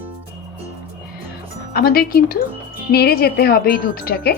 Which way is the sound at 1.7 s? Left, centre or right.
Left.